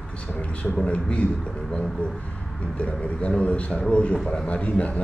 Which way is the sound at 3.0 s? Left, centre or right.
Left.